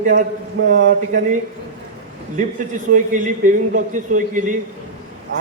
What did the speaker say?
त्या ठिकाणी लिफ्टची सोय केली, पेविंग ब्लॉकची सोय केली.